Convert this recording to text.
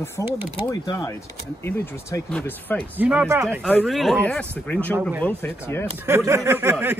Before the boy died, an image was taken of his face. You know about this? Oh, really? Oh, yes, the Green Children of Woolpit, yes. What did it look like?